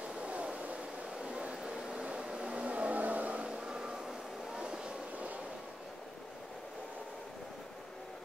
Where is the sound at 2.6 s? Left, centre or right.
Right.